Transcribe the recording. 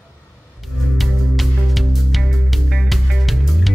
(no speech)